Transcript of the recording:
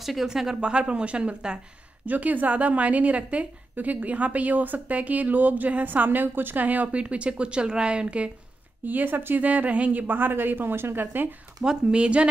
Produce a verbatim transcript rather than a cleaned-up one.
Obstacles हैं अगर बाहर प्रमोशन मिलता है, जो कि ज़्यादा मायने नहीं रखते, क्योंकि यहाँ पे ये हो सकता है कि लोग जो है सामने कुछ कहें और पीठ पीछे कुछ चल रहा है उनके, ये सब चीज़ें रहेंगी बाहर अगर ये प्रमोशन करते हैं। बहुत मेजर।